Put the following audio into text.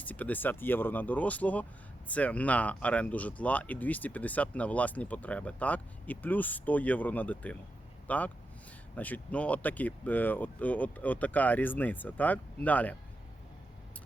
250 євро на дорослого, це на оренду житла, і 250 на власні потреби, так? І плюс 100 євро на дитину. Так? Значить, ну, от така різниця, так? Далі.